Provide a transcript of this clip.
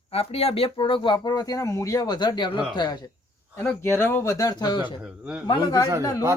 આપણી આ બે પ્રોડક્ટ વાપરવાથી એના મૂળિયા વધારે ડેવલપ થયા છે, એનો ઘેરાવો વધારે થયો છે. માનો કે આ રીતના.